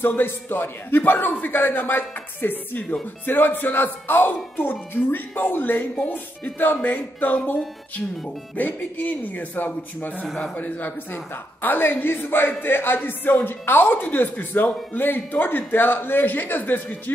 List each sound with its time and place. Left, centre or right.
0.0 s a man's voice: left
8.5 s a man's voice: left